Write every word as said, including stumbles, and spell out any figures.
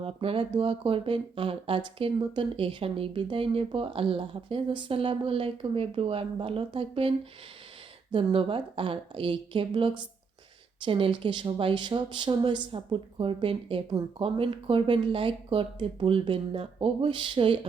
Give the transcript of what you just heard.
আপনারা দোয়া করবেন। আর আজকের মতন এখানেই বিদায় নেব। আল্লাহ হাফেজ। আসসালামু আলাইকুম এভরিওয়ান, ভালো থাকবেন, ধন্যবাদ। আর এই কে ব্লগস চ্যানেলকে সবাই সব সময় সাপোর্ট করবেন এবং কমেন্ট করবেন, লাইক করতে ভুলবেন না অবশ্যই।